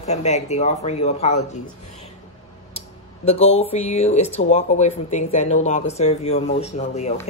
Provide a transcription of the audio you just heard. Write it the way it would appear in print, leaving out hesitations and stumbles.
Come back. They're offering you apologies. The goal for you is to walk away from things that no longer serve you emotionally, okay?